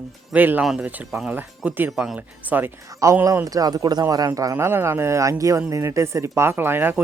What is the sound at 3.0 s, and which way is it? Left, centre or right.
Speech, right.